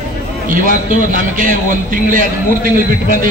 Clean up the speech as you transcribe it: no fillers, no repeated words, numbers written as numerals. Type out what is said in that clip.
ಇವತ್ತು ನಮಗೆ ಒಂದು ತಿಂಗಳು, 2-3 ತಿಂಗಳು ಬಿಟ್ಟು ಬಂದು.